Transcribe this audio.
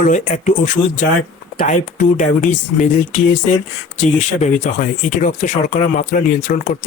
হলো একটি ওষুধ যা টাইপ 2 ডায়াবেটিস মেলিটাসের চিকিৎসা ব্যবহৃত হয়। এটি রক্ত শর্করার মাত্রা নিয়ন্ত্রণ করতে।